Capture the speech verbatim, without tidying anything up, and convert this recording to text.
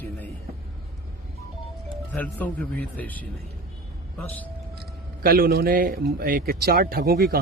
नहीं है, दलितों के भी हितैषी नहीं है, बस। कल उन्होंने एक चार ठगों की।